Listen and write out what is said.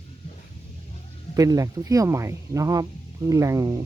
เป็นแหล่งท่องเที่ยวใหม่นะครับ คือแหล่ง